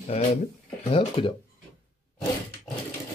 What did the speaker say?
عامل هكذا.